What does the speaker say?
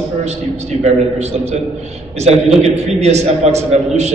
Steve Behrman and Bruce Lipton, is that if you look at previous epochs of evolution,